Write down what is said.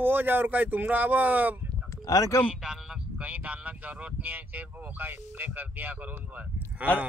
वो और कई तुमरा अब। अरे कम। कहीं डालना की जरूरत नहीं है, सिर्फ वो का स्प्रे कर दिया करो बस। हाँ।